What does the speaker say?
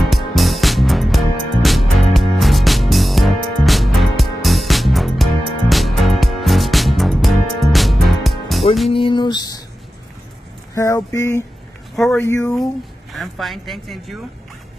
Oi, meninos. Help. How are you? I'm fine, thanks, and you?